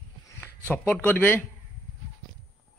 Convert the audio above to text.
Support କରିବେ।